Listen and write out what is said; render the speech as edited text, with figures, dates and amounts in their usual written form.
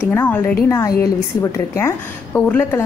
பார்த்தீங்கன்னா ஆல்ரெடி நான் 7 விசில் விட்டுருக்கேன். இப்போ உருளைக்கிழங்கு.